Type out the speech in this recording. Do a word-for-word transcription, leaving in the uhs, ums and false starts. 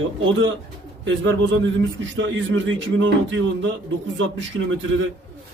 O da ezber bozan dediğimiz kuş da İzmir'de iki bin on altı yılında dokuz yüz altmış kilometrede.